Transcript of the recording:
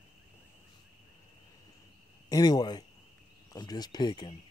Anyway, I'm just picking.